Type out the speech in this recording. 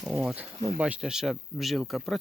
От. Ну, бачите, ще бджілка працює.